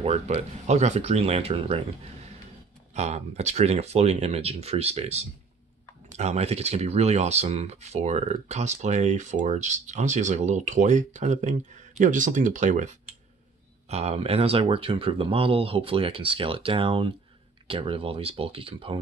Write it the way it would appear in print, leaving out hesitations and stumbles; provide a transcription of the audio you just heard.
Word, but holographic Green Lantern ring. That's creating a floating image in FreeSpace. I think it's going to be really awesome for cosplay, for just honestly as like a little toy kind of thing, you know, just something to play with. And as I work to improve the model, hopefully I can scale it down, get rid of all these bulky components.